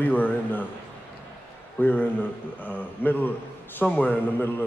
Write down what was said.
We were in the middle, somewhere in the middle.